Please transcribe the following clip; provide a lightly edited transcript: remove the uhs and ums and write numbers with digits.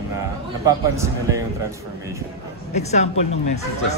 Na napapansin nila yung transformation ko. Example ng messages.